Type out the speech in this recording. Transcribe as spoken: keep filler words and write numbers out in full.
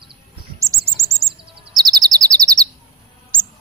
(no speech)